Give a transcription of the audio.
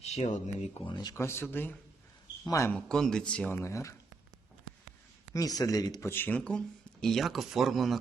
Ще одне віконечко сюди. Маємо кондиціонер, місце для відпочинку і як оформлена.